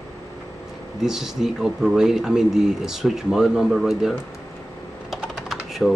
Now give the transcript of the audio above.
This is the operating, I mean the switch model number right there. Show.